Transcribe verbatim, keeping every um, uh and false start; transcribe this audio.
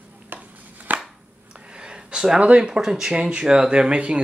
So another important change uh, they're making.